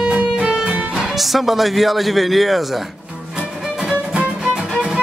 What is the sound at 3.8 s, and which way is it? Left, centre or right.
Music, centre.